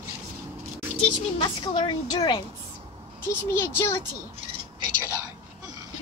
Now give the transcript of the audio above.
Teach me muscular endurance. Teach me agility. Hey, Jedi.